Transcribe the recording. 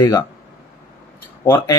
और।